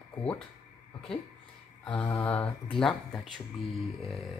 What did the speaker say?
Coat, okay, glove that should be